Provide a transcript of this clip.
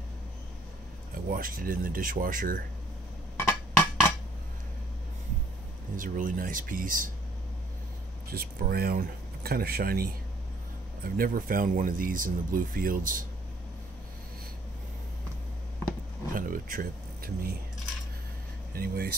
I washed it in the dishwasher. It's a really nice piece. Just brown, kind of shiny. I've never found one of these in the Bluefields. Kind of a trip to me. Anyway,